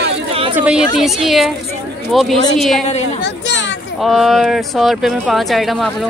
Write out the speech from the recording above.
अच्छा भाई ये 30 की है, वो 20 की है और 100 रुपये में 5 आइटम आप लोग।